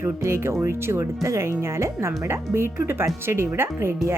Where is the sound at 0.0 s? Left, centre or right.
Right.